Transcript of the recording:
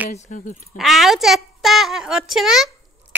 ଆଉ ଚେତା ଅଛି ନା?